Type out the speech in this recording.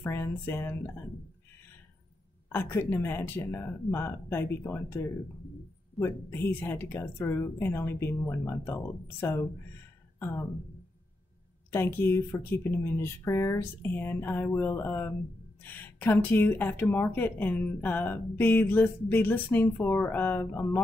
Friends, and I couldn't imagine my baby going through what he's had to go through and only being 1 month old. So thank you for keeping him in his prayers, and I will come to you after market and be listening for a